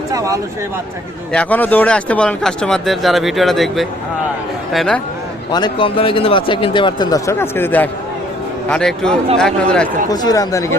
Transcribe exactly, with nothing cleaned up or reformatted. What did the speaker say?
ভালো সেই বাচ্চা কিন্তু। এখনো দৌড়ে আসতে পারেন কাস্টমারদের, যারা ভিডিওটা দেখবে, তাই না? অনেক কম দামে কিন্তু বাচ্চা কিনতে পারতেন দর্শক। আজকে যদি হাটে একটু এক নজরে আসতেন, প্রচুর আমদানি।